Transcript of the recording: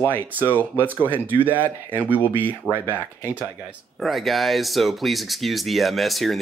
Light. So let's go ahead and do that, and we will be right back. Hang tight, guys. All right, guys, so please excuse the mess here in the